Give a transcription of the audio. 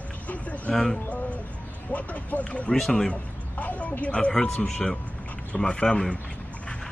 And recently, I've heard some shit from my family.